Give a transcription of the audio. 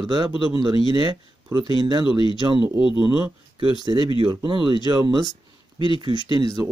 Bu da bunların yine proteinden dolayı canlı olduğunu gösterebiliyor. Bundan dolayı cevabımız 1, 2, 3 Denizli.